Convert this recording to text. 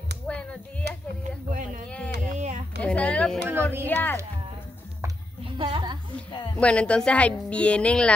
Buenos días, queridas compañeras. Buenos días. Eso era lo primordial. Bueno, entonces ahí vienen las.